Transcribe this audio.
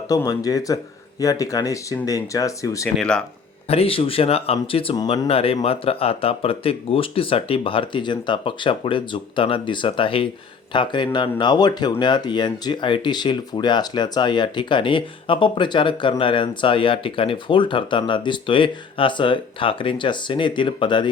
तो म्हणजेच या ठिकाणी शिंदेंच्या शिवसेनेला. खरी शिवसेना आमचीच म्हणणारे मात्र आता प्रत्येक गोष्टीसाठी भारतीय जनता पक्षापुढे झुकताना दिसत आहे. ठाकरेंना नावं ठेवण्यात यांची IT cell पुढे असल्याचा या ठिकाणी अपप्रचार करणाऱ्यांचा या ठिकाणी फोल ठरताना दिसतोय, असं ठाकरेंच्या सेनेतील पदाधिकारी.